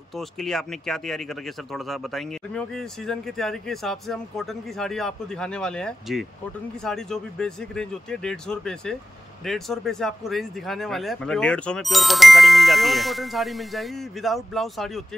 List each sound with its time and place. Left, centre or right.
0.1 s speech: centre